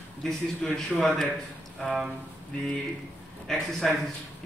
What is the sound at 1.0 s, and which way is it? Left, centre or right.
Speech, centre.